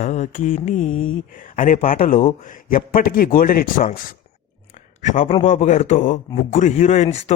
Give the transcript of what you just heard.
అనే పాటలు ఎప్పటికీ golden hit songs. Shobhan బాబు గారితో ముగ్గురు హీరోయిన్స్తో.